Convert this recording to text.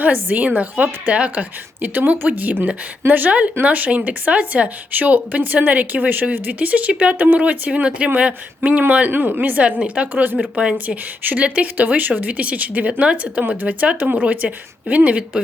Магазинах, в аптеках і тому подібне. На жаль, наша індексація, що пенсіонер, який вийшов і в 2005 році, він отримує мінімальний, ну, мізерний так, розмір пенсії, що для тих, хто вийшов у 2019-2020 році, він не відповідає.